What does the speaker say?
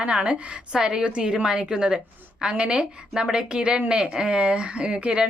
സരയു തീരുമാനിക്കുന്നത്. അങ്ങനെ നമ്മുടെ കിരണിനെ